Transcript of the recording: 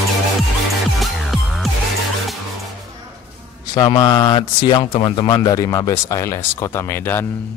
Selamat siang teman-teman dari Mabes ALS Kota Medan.